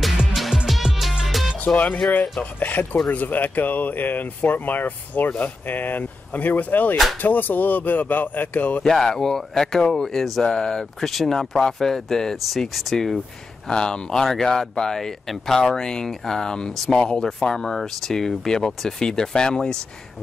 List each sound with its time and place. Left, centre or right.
0.3 s music: centre
2.6 s speech: left
8.8 s speech: centre
10.1 s speech: centre
13.7 s speech: centre
14.2 s speech: centre